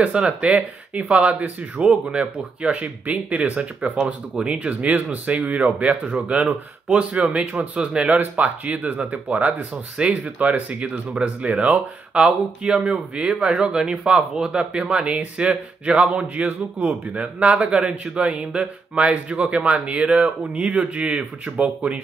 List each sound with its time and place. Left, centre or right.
0.0 s speech: right
4.0 s speech: centre
4.6 s speech: right